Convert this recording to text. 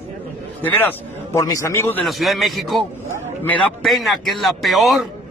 De veras, por mis amigos de la Ciudad de México, me da pena que es la peor.